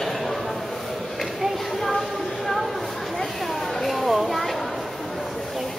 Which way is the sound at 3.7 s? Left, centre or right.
Centre.